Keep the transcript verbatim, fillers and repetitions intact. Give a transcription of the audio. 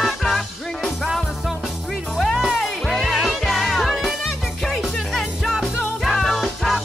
Bringing violence on the street way, way down. Putting education and jobs on top.